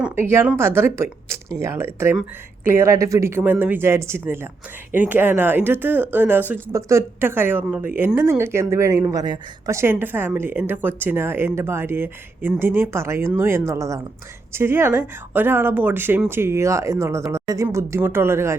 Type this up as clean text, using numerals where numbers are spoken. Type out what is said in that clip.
ഇയാളും പതറിപ്പോയി. ഇയാൾ ഇത്രയും ക്ലിയറായിട്ട് പിടിക്കുമെന്ന് വിചാരിച്ചിരുന്നില്ല. എനിക്ക് ഇതിന്റെ അകത്ത് സുജിത് ഭക്ത ഒറ്റ കാര്യം പറഞ്ഞുള്ളൂ, എന്നെ നിങ്ങൾക്ക് എന്ത് വേണമെങ്കിലും പറയാം, പക്ഷേ എന്റെ ഫാമിലി, എന്റെ കൊച്ചിനെ, എന്റെ ഭാര്യയെ എന്തിനെ പറയുന്നു എന്നുള്ളതാണ്. ശരിയാണ്, ഒരാളെ ബോഡി ഷെയിം ചെയ്യുക എന്നുള്ളത് വളരെയധികം ബുദ്ധിമുട്ടുള്ളൊരു കാര്യം.